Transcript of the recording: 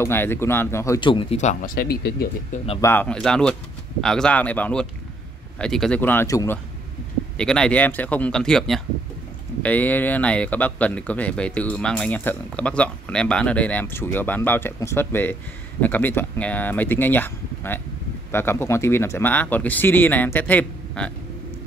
Ngày dây cu loa nó hơi trùng thì thi thoảng nó sẽ bị cái kiểu hiện tượng là vào lại ra luôn, cái ra lại vào luôn. Đấy thì cái dây cu loa nó trùng rồi. Thì cái này thì em sẽ không can thiệp nhá. Cái này các bác cần thì có thể về tự mang anh em thợ các bác dọn. Còn em bán ở đây là em chủ yếu bán bao chạy công suất về cắm điện thoại, máy tính nghe nhạc. Đấy. Và cắm của con TV làm giải mã. Còn cái CD này em test thêm. Đấy.